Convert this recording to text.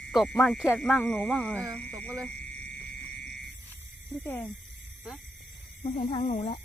กบมั่งเขียดมั่งหนูมั่งเออ เออตบกันเลย พี่เก่ง ฮะ มาเห็นทางหนูแล้ว